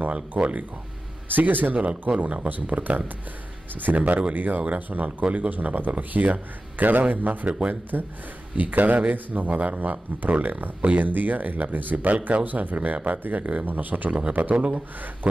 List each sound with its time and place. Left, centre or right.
0.4 s speech: right
1.3 s a man's voice: right
1.9 s a man's voice: right
7.9 s a man's voice: right